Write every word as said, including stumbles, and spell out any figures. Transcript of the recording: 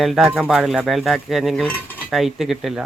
ബെൽഡാക്കാൻ പാടില്ല. ബെൽഡാക്കി കഴിഞ്ഞെങ്കിൽ ടൈറ്റ് കിട്ടില്ല.